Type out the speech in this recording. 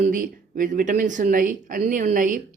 ఉంది, విటమిన్స్ ఉన్నాయి, అన్నీ ఉన్నాయి.